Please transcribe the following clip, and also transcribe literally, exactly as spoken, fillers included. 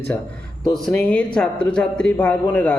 তো স্নেহের ছাত্রছাত্রী ভাই বোনেরা।